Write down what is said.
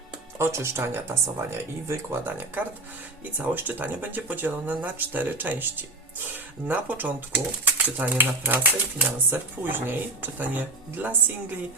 Oczyszczania, tasowania i wykładania kart i całość czytania będzie podzielona na cztery części. Na początku czytanie na pracę i finanse, później czytanie dla singli.